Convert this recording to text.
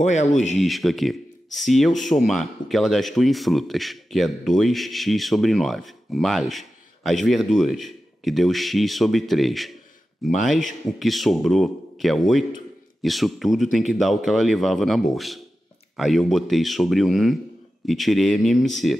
Qual é a logística aqui? Se eu somar o que ela gastou em frutas, que é 2x sobre 9, mais as verduras, que deu x sobre 3, mais o que sobrou, que é 8, isso tudo tem que dar o que ela levava na bolsa. Aí eu botei sobre 1 e tirei MMC.